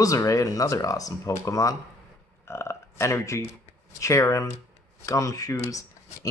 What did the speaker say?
Roserade, another awesome Pokemon. Energy, Cherrim, Gumshoes,